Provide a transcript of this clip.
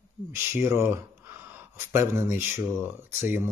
Щиро впевнений, що це йому.